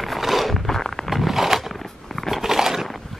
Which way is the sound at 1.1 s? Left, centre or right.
Centre.